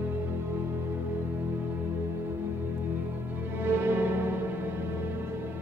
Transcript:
(no speech)